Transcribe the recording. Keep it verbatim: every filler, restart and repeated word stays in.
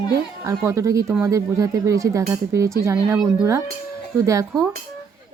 আর কতটা কি তোমাদের বোঝাতে পেরেছি, দেখাতে পেরেছি জানি না বন্ধুরা। তো দেখো।